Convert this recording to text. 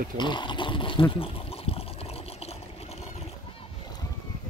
Tourner.